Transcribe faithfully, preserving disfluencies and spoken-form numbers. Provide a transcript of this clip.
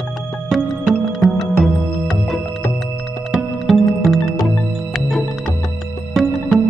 (no speech)